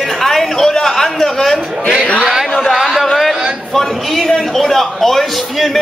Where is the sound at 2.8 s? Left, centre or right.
Centre.